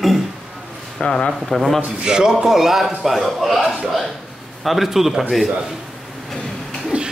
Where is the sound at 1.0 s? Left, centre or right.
Centre.